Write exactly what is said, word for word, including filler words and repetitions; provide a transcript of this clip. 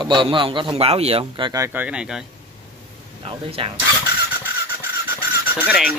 Có bơm không? Có thông báo gì không? Coi coi coi cái này coi. Đổ tí xăng. Sao cái đèn?